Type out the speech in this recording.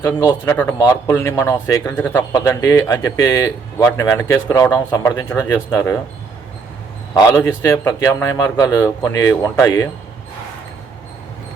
వస్తున్నటువంటి మార్పుల్ని మనం స్వీకరించక తప్పదండి అని చెప్పి వాటిని వెనకేసుకురావడం, సమర్థించడం చేస్తున్నారు. ఆలోచిస్తే ప్రత్యామ్నాయ మార్గాలు కొన్ని ఉంటాయి.